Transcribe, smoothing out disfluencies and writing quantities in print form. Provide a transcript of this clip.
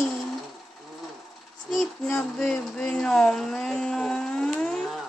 Sleep na, baby namin.